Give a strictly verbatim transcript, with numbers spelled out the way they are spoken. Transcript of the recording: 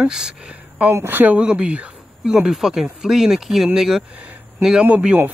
Um, yo, we're gonna be, we gonna be fucking fleeing the kingdom, nigga. Nigga, I'm gonna be on.